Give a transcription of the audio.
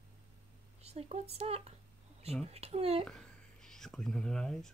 She's like, what's that? Oh, she put her tongue out. She's cleaning her eyes.